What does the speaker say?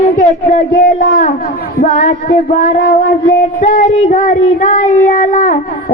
बँकेत गेला, 12चे 12 वाजले तरी घरी नाही आला.